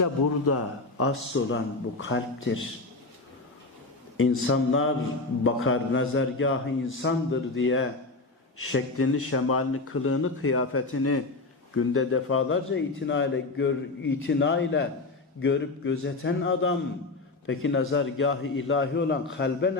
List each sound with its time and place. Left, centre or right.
0.0 s a man's voice: left
4.2 s a man's voice: left